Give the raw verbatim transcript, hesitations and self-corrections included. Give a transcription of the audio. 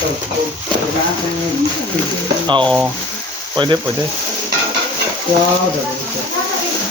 Oo. Pwede, pwede. Wow.